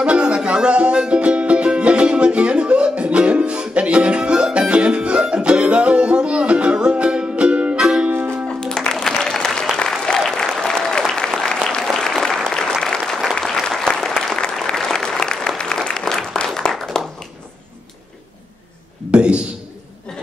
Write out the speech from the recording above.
Harmonica rag. Yeah, he went in and in and in and in and played that old harmonica rag. Bass.